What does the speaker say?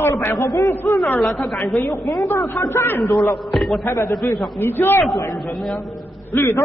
到了百货公司那儿了，他赶上一红灯，他站住了，我才把他追上。你这管什么呀？绿灯。